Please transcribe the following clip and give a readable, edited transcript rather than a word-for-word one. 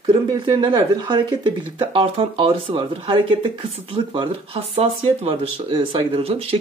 Kırığın belirtileri nelerdir? Hareketle birlikte artan ağrısı vardır. Harekette kısıtlılık vardır. Hassasiyet vardır saygıdeğer hocam.